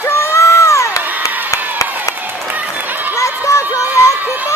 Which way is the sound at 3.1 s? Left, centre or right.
Left.